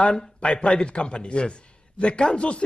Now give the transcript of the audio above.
Done by private companies. Yes. The council.